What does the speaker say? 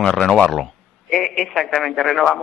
Es renovarlo. Exactamente, renovamos.